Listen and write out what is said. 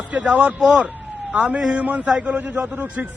আজকে যাওয়ার পর আমি হিউম্যান সাইকোলজি যতটুকু শিখছি।